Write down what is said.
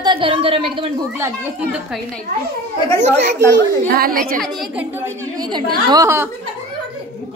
गरम गरम एकदम भूख लागी है तो खाई नहीं। हाँ ले चल। एक घंटो भी नहीं, एक घंटे। हो।